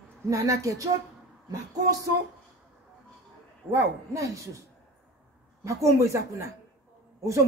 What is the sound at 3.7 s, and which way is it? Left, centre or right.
Speech, right.